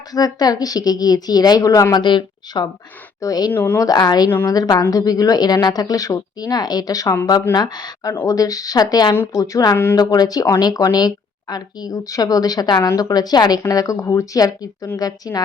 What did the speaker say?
থাকতে থাকতে আর কি শিখে গিয়েছি। এরাই হলো আমাদের সব। তো এই ননদ আর এই ননদের বান্ধবীগুলো, এরা না থাকলে সত্যি না এটা সম্ভব না। কারণ ওদের সাথে আমি প্রচুর আনন্দ করেছি, অনেক অনেক আর কি উৎসবে ওদের সাথে আনন্দ করেছি। আর এখানে দেখো ঘুরছি আর কীর্তন গাচ্ছি।